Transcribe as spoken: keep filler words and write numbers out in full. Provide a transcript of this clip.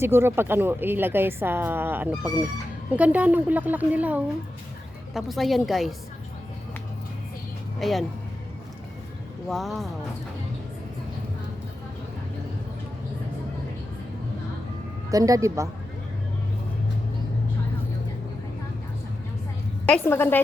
Siguro pag ano, ilagay sa ano pag ang ganda ng bulaklak nila oh. Tapos ayan guys. Ayan. Wow. Ganda, di ba? Guys, maganda.